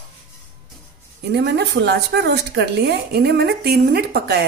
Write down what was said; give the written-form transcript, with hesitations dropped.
इन्हें मैंने फुल आंच पे रोस्ट कर लिए। इन्हें मैंने 3 मिनट पकाया।